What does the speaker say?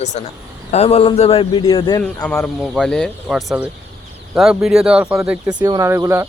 না। আমি বললাম যে ভাই ভিডিও দেন আমার মোবাইলে, হোয়াটসঅ্যাপে। যাই হোক, ভিডিও দেওয়ার পরে দেখতেছি ওনার এগুলা।